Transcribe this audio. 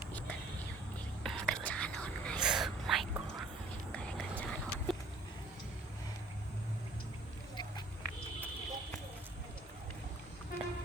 ఇక్కడ చాలా ఉన్నాయి. My God. ఇక్కడ చాలా.